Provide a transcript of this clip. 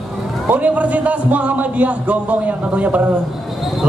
Universitas Muhammadiyah Gombong yang tentunya.